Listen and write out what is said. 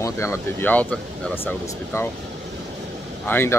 Ontem ela teve alta, ela saiu do hospital. Ainda